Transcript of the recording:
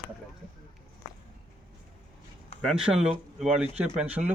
పెన్షన్లు ఇవాళ ఇచ్చే పెన్షన్లు.